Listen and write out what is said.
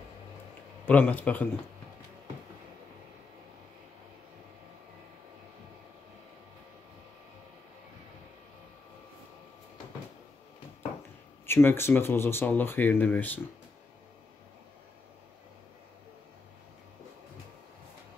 Bura mətbəxidir. Kimə qismət olacaqsa Allah xeyrini versin.